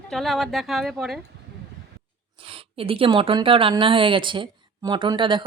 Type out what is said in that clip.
চলো আবার দেখা হবে পরে। এদিকে মটনটাও রান্না হয়ে গেছে। মটনটা দেখো।